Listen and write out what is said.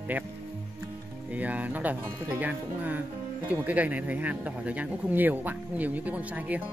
Đẹp. Thì nó đòi hỏi một cái thời gian cũng nói chung là cái cây này thời gian đòi hỏi thời gian cũng không nhiều các bạn, không nhiều như cái bonsai kia.